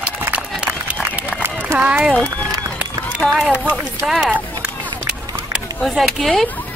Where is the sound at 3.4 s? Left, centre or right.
Centre.